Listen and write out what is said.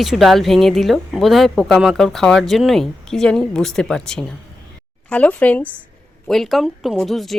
কিছু ডাল ভেঙে দিল, বোধহয় পোকামাকড় খাওয়ার জন্যই, কি জানি বুঝতে পারছি না। Hello friends, welcome to Madhu's Dream.